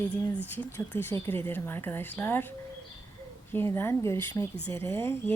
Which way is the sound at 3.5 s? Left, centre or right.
Centre.